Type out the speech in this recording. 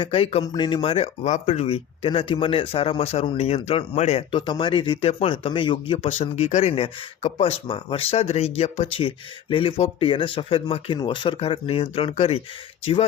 કઈ કંપનીની મારે વાપરવી, તેનાથી મને સારામાં સારું નિયંત્રણ મળે. તો તમારી રીતે પણ તમે યોગ્ય પસંદગી કરીને કપાસમાં વરસાદ રહી ગયા પછી લીલી પોપટી અને સફેદ માખીનું અસરકારક નિયંત્રણ કરી જીવા.